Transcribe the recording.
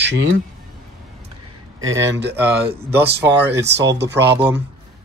Machine, and thus far it solved the problem.